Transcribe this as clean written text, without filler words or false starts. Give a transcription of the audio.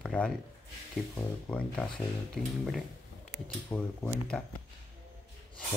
Fral, tipo de cuenta, cero timbre y tipo de cuenta.